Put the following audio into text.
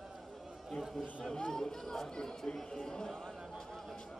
कि कुछ नहीं होत के।